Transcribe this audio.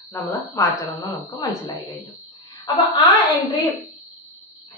നമ്മൾ മാറ്റണമെന്ന് നമുക്ക് മനസ്സിലായി കഴിഞ്ഞു. അപ്പോൾ ആ എൻട്രി.